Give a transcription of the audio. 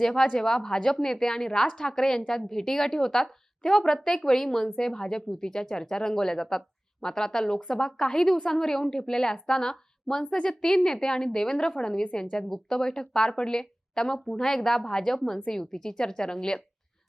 जेव्हा जेव्हा भाजप नेते आणि राज ठाकरे यांच्यात भेटीगाठी होतात, तेव्हा प्रत्येक वेळी मनसे भाजप युतीच्या चर्चा रंगवल्या जातात. मात्र आता लोकसभा काही दिवसांवर येऊन ठेपलेल्या असताना मनसेचे तीन नेते आणि देवेंद्र फडणवीस यांच्यात गुप्त बैठक पार पडली. त्यामुळे पुन्हा एकदा भाजप मनसे युतीची चर्चा रंगली आहे.